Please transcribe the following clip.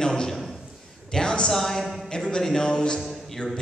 Knows you. Downside, everybody knows your